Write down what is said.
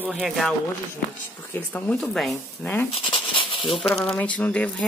Vou regar hoje, gente, porque eles estão muito bem, né? Eu provavelmente não devo regar.